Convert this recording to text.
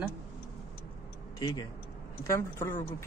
ठीक है, थोड़ा रुको।